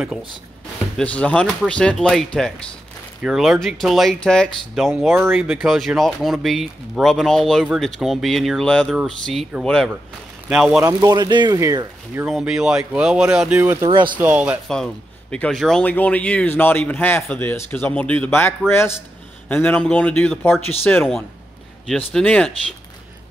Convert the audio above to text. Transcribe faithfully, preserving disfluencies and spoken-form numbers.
Chemicals. This is a hundred percent latex. If you're allergic to latex, don't worry, because you're not gonna be rubbing all over it. It's gonna be in your leather seat or whatever. Now what I'm gonna do here, you're gonna be like, well, what do I do with the rest of all that foam? Because you're only gonna use not even half of this, 'cause I'm gonna do the backrest and then I'm gonna do the part you sit on. Just an inch.